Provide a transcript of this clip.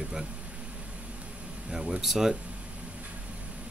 But our website.